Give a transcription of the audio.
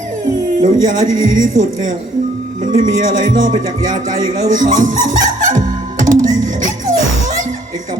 แล้วยาที่ดีที่สุดเนี่ย มันไม่มีอะไรนอกไปจากยาใจอีกแล้วเว้ยครับ เอ็งกลับ